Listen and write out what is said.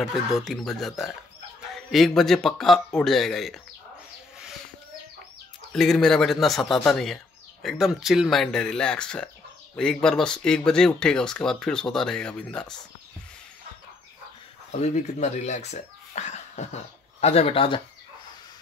करते 2-3 बज जाता है। 1 बजे पक्का उठ जाएगा ये। लेकिन मेरा बेटा इतना सताता नहीं है, एकदम चिल माइंड है, रिलैक्स है। एक बार बस 1 बजे उठेगा, उसके बाद फिर सोता रहेगा बिंदास। अभी भी कितना रिलैक्स है। आजा बेटा आजा।